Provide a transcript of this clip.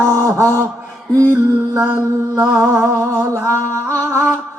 ইল্লাল্লাহ।